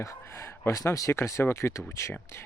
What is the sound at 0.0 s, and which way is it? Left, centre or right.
Speech, left.